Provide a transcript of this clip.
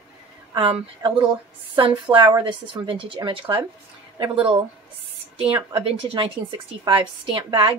A little sunflower. This is from Vintage Image Club. I have a little stamp, a vintage 1965 stamp bag.